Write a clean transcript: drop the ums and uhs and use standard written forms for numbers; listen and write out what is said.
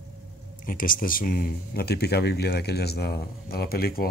Aquesta és una típica bíblia d'aquelles de la pel·lícula.